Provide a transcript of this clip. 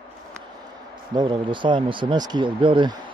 Dobra, bo dostałem SMS-ki, odbiory.